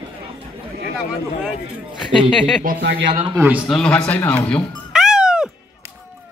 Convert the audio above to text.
Ei, tem que botar a guiada no boi, senão ele não vai sair não, viu?